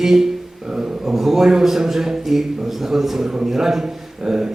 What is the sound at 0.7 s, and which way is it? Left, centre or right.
Speech, right.